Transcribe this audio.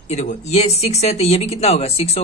ये देखो ये 6 है तो ये भी कितना होगा, 6 होगा।